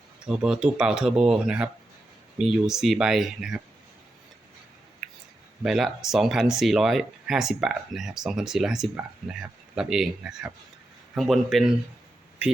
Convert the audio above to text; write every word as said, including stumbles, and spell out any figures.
เทอร์โบตู้เป่าเทอร์โบนะครับ มีอยู่ สี่ ใบนะครับ ใบละ สองพันสี่ร้อยห้าสิบ บาทนะครับ สองพันสี่ร้อยห้าสิบ บาทนะครับ รับเองนะครับ ข้างบนเป็น